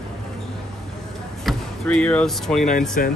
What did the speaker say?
€3.29.